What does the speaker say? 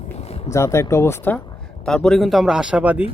যা তা একটা অবস্থা। তারপরে কিন্তু আমরা আশাবাদী।